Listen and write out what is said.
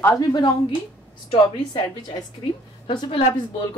आज मैं बनाऊंगी strawberry sandwich ice cream. सबसे पहले आप इस बोल को